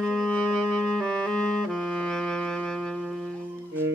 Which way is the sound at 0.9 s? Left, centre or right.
Centre.